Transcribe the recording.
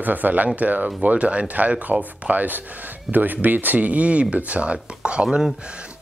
Verlangte, er wollte einen Teilkaufpreis durch BCI bezahlt bekommen.